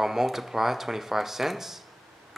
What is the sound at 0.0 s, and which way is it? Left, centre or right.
Speech, centre.